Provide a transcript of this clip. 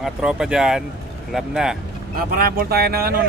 Mga tropa dyan, alam na. Parabol tayo ng ano,